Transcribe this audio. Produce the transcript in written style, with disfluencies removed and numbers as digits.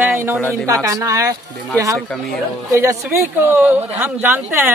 इन्होंने इनका कहना है कि हम तेजस्वी को हम जानते हैं।